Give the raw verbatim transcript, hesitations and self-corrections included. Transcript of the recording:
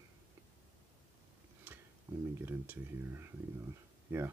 Let me get into here. Hang on. Yeah.